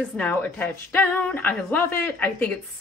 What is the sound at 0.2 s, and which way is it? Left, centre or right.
Speech, centre.